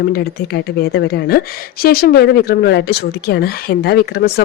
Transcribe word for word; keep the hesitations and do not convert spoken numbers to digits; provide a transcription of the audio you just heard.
അടുത്തേക്കായിട്ട് വേദ വരികയാണ്. ശേഷം വേദ വിക്രമിനോടായിട്ട് ചോദിക്കുകയാണ്, എന്താ വിക്രമ?